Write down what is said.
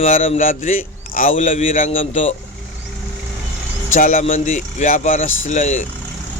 శనివారం రాత్రి ఆవుల వీరంగంతో చాలామంది వ్యాపారస్తుల.